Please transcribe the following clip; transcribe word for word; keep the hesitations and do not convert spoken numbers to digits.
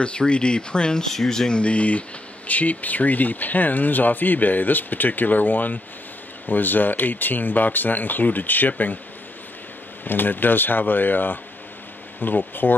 three D prints using the cheap three D pens off eBay. This particular one was uh, eighteen bucks, and that included shipping. And it does have a uh, little port.